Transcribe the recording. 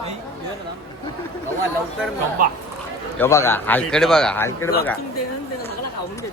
लवकर यो बघा, हलकट बघा, हलकट बघा.